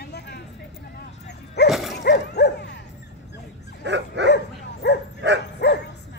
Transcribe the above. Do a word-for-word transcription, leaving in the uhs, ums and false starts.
Look, he's picking them up.